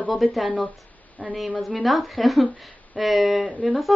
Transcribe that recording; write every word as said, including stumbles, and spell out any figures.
לבוא בטענות. אני מזמינה אתכם לנסות.